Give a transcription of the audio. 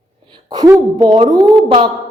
খুব বড় বা